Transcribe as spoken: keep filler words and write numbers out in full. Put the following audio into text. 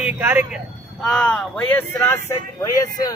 ఈ కార్యక్రమ YS రాజశేఖ YS.